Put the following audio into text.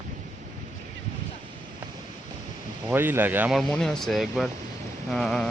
ভয়ই লাগে। আমার মনে আছে একবার।